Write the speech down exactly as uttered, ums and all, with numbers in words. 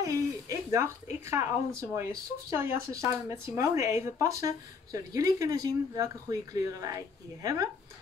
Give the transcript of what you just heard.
Hey, ik dacht, ik ga al onze mooie softshell jassen samen met Simone even passen, zodat jullie kunnen zien welke goede kleuren wij hier hebben.